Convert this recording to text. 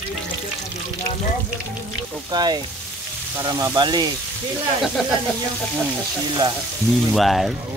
Okay. Para mabali. Sila ninyo. Sila. Meanwhile.